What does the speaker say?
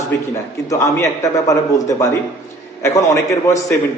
আসবে কিনা, কিন্তু আমি একটা ব্যাপারে বলতে পারি, এখন অনেকের বয়স 70।